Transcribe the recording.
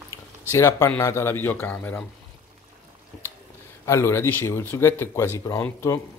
Si era appannata la videocamera. Allora, dicevo, il sughetto è quasi pronto.